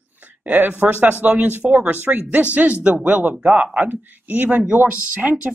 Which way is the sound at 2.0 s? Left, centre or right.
Right.